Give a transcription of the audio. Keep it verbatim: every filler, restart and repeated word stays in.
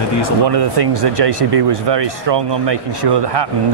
One of the things that J C B was very strong on making sure that happened.